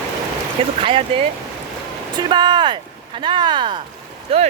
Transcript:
계속 가야 돼. 출발! 하나, 둘.